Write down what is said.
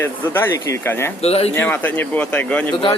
Dodali kilka, nie? Dodali Nie było tego, nie było.